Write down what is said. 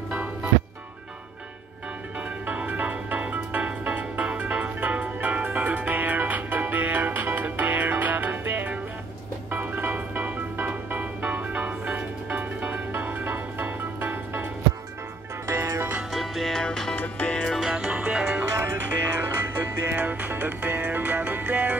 A bear, a bear, a bear, I'm a bear. Bear, a bear, a bear, I'm a bear, I'm a bear, a bear, a bear, I'm a bear.